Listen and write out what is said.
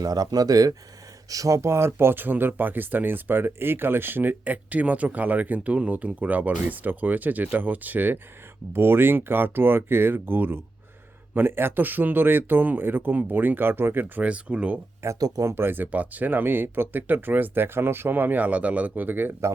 আর আপনাদের সবার পছন্দের পাকিস্তানি ইন্সপায়ার্ড এই কালেকশনের একটি মাত্র কালারে কিন্তু নতুন করে আবার রিস্টক হয়েছে, যেটা হচ্ছে বোরিং কাটওয়ার্কের গুরু। মানে এত সুন্দর এরকম বোরিং কাটওয়ার্কের ড্রেসগুলো এত কম প্রাইসে পাচ্ছেন। আমি প্রত্যেকটা ড্রেস দেখানোর সময় আমি আলাদা আলাদা করে দাম।